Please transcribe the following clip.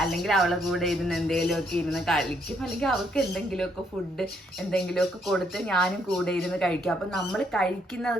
അല്ലെങ്കിൽ അവളെ കൂടെ ഇരുന്ന് എന്തെങ്കിലുമൊക്കെ ഇരുന്ന് കളിക്കും, അല്ലെങ്കിൽ അവൾക്ക് എന്തെങ്കിലുമൊക്കെ ഫുഡ് എന്തെങ്കിലുമൊക്കെ കൊടുത്ത് ഞാനും കൂടെ ഇരുന്ന് കഴിക്കും. അപ്പം നമ്മൾ കഴിക്കുന്നത്.